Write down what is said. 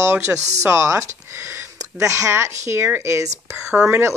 All just soft. The hat here is permanently